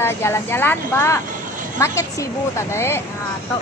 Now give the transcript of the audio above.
Jalan-jalan ba Market Sibu tadi. Ha, tu.